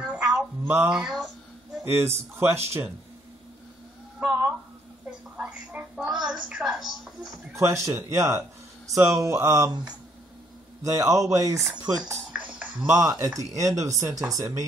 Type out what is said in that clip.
Ma is question. Ma is question. Ma is question. Question, yeah. So they always put ma at the end of a sentence. It means